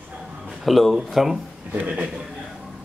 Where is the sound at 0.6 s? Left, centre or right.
Centre.